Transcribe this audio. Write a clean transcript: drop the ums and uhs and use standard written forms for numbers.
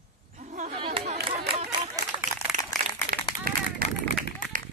Ahora.